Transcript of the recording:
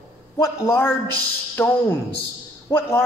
What large stones! What large